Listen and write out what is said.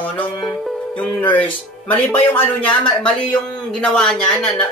Nung yung nurse, mali ba yung ano niya? Mali yung ginawa niya na